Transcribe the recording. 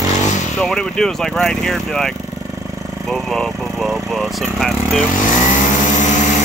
So what it would do is like right here, it'd be like, blah, blah, blah, blah, blah, sometimes too.